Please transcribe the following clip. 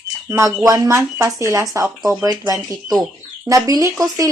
Mag 1 month pa sila sa October 22. Nabili ko sila.